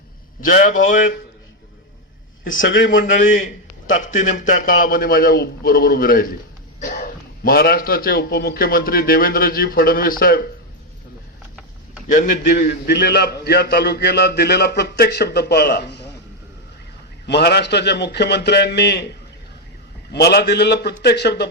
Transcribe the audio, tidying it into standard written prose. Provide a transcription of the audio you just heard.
जया भाऊ आहेत, ही सगळी मंडळी ताकदीने त्या काळामध्ये माझ्या बरोबर उभी राहिली. महाराष्ट्राचे उपमुख्यमंत्री देवेंद्रजी फडणवीस साहेब यांनी दिलेला, या तालुक्याला दिलेला प्रत्येक शब्द पाळला. महाराष्ट्राच्या मुख्यमंत्र्यांनी मला दिलेला प्रत्येक शब्द.